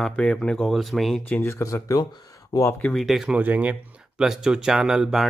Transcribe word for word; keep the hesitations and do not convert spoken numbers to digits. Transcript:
पे अपने गॉगल्स में ही चेंजेस कर सकते हो, वो आपके वीटेक्स में हो जाएंगे। प्लस जो चैनल बैंड।